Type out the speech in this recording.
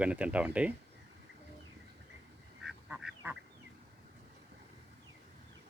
తింటా ఉంటాయి.